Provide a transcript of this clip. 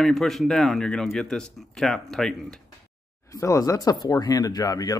You're pushing down, you're gonna get this cap tightened. Fellas, that's a four-handed job. You gotta